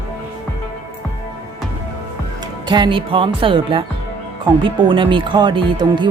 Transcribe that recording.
แค่นี้พร้อมเสิร์ฟแล้ว ของพี่ปูนะมีข้อดีตรงที่